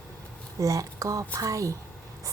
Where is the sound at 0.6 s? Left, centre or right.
Right.